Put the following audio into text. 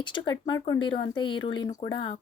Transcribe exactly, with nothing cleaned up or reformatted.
Next cut ಮಾಡ್ಕೊಂಡಿರುವಂಥ ಈರುಳ್ಳಿನೂ ಕೂಡ.